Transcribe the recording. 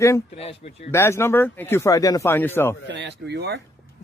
Can I ask what your badge number? Thank you for identifying yourself. Can I ask who you are?